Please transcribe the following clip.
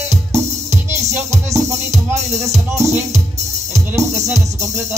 Inicio con este bonito baile de esta noche. Esperemos que sea de su completa.